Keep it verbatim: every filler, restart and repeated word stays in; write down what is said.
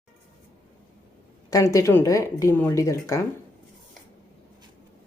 തണുത്തിട്ടുണ്ട്, demould ചെയ്തെടുക്കാം.